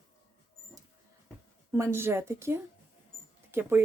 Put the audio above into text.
Манжетики. Таке.